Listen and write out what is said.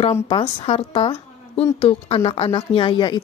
Rampas harta untuk anak-anaknya, yaitu.